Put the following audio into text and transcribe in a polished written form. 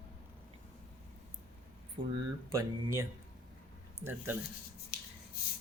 Full പഞ്ഞ എന്താണ്.